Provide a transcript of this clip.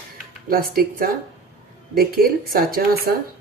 प्लास्टिकचा देखील साचा असा.